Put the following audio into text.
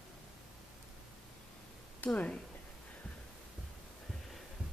All right.